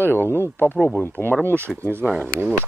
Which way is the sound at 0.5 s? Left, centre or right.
Left.